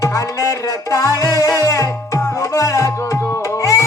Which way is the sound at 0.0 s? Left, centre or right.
Left.